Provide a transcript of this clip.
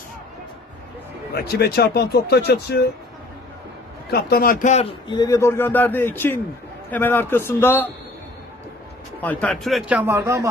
Rakibe çarpan top taç atışı. Kaptan Alper ileriye doğru gönderdi. Ekin hemen arkasında. Alper Türetken vardı ama.